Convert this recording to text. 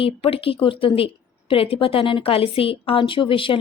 ఇప్పటికీ గుర్తుంది. ప్రతిభ తనను కలిసి అంశు విషయంలో.